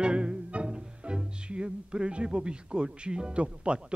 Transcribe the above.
Siempre llevo bizcochitos pa'